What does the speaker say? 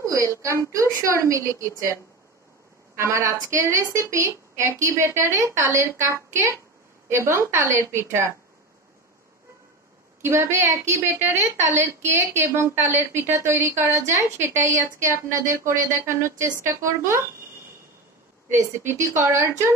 Welcome to Sharmili kitchen. আমার আজকের recipe একই ব্যাটারে তালের কাপকেক এবং তালের পিঠা। কিভাবে একই ব্যাটারে তালের কেক এবং তালের পিঠা তৈরি করা যায় সেটাই আজকে আপনাদের করে দেখানোর চেষ্টা করব। রেসিপিটি করার জন্য